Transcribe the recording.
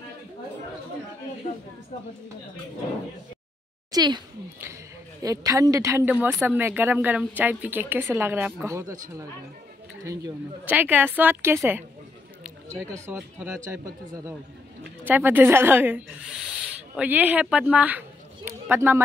जी, ये ठंड ठंड मौसम में गरम गरम चाय पी के कैसे लग रहा है आपको? बहुत अच्छा लग रहा है। Thank you. चाय का स्वाद कैसे? चाय का स्वाद थोड़ा चाय पत्ती ज़्यादा हो गया। चाय पत्ती ज़्यादा हो गया। और ये है पद्मा, पद्मा।